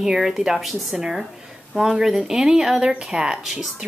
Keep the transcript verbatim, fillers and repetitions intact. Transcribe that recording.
Here at the Adoption Center longer than any other cat. She's